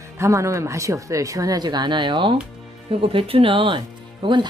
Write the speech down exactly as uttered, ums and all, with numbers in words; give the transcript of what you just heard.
담아놓으면 맛이 없어요. 시원하지가 않아요. 그리고 배추는 요건